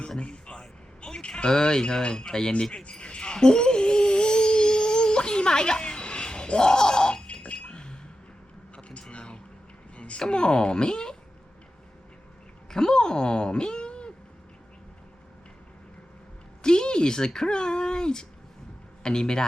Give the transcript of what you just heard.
เฮ้ยเฮ้ยใจเย็นดิโอ้ยมาอีกอะโอ้ Up until now, only Come on, man. Come on, man. Jesus Christ. อันนี้ไม่ได้